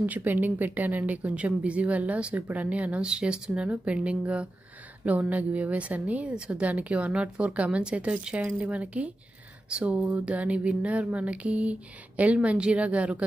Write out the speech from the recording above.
నుంచి పెండింగ్ పెట్టానండి కొంచెం బిజీ వల్ల. సో ఇప్పుడు అన్నీ అనౌన్స్ చేస్తున్నాను పెండింగ్లో ఉన్న గివ్అవేస్ అన్నీ. సో దానికి 104 కమెంట్స్ అయితే వచ్చాయండి మనకి. సో దాని విన్నర్ మనకి ఎల్ మంజీరా గారు.